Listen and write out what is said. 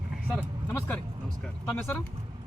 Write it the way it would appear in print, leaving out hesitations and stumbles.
Sir ನಮಸ್ಕಾರ ರೀ. ನಮಸ್ಕಾರ. ತಮ್ಮ ಹೆಸರು?